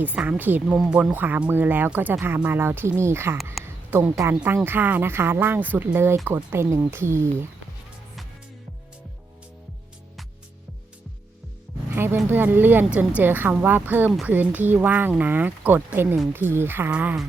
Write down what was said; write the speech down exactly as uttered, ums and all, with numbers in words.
สามขีดมุมบนขวามือแล้วก็จะพามาเราที่นี่ค่ะ ตรงการตั้งค่านะคะ ล่างสุดเลยกดไปหนึ่งที ให้เพื่อนๆเลื่อนจนเจอคำว่าเพิ่มพื้นที่ว่างนะ กดไปหนึ่งทีค่ะ